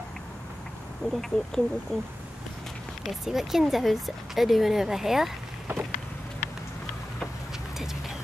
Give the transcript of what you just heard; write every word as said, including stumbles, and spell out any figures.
I guess see what Kinzo's doing. I guess see what Kinzo's doing over here.